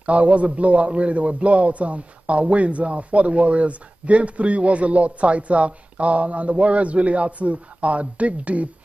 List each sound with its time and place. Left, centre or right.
0.0 s a man's voice: right